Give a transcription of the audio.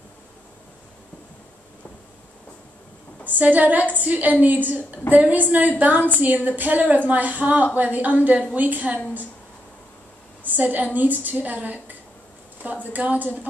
Said Erec to Enid, there is no bounty in the pillar of my heart where the undead weekend. Said Enid to Erec, but the garden